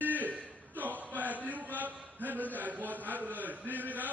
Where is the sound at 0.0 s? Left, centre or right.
Right.